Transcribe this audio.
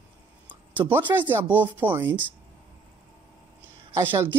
To buttress the above point, I shall give